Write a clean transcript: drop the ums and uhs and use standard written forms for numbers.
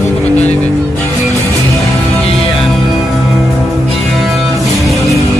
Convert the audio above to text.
Iya.